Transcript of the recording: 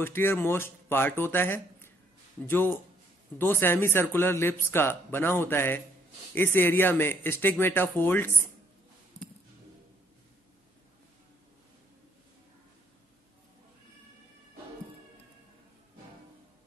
Posterior most part होता है जो दो semi circular lips का बना होता है। इस एरिया में स्टिग्मेटा फोल्ड्स।